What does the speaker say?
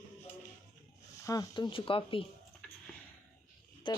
हां, तुमची कॉफी. तर.